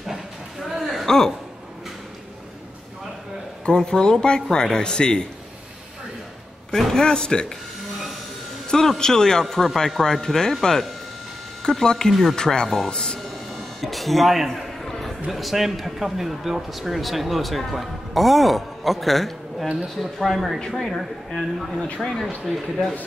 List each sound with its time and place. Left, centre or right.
0.0 s a sound: centre
1.0 s speech: centre
3.6 s speech: left
6.7 s a sound: centre
7.0 s speech: centre
8.6 s speech: centre
12.9 s speech: centre
13.3 s a sound: centre
15.3 s speech: centre
21.9 s speech: left
22.5 s speech: centre